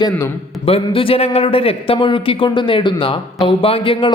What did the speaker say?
ബന്ധുജനങ്ങളുടെ രക്തമൊഴുക്കിക്കൊണ്ടു നേടുന്ന സൗഭാഗ്യങ്ങൾ.